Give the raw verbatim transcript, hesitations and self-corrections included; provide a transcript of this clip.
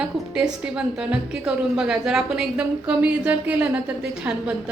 खूप टेस्टी बनतं, नक्की करून बघा. जर आपण एकदम कमी जर केलं ना तर ते छान बनतं.